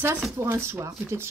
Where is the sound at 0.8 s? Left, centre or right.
Right.